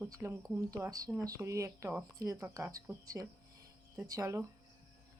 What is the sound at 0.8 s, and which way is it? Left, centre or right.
Speech, right.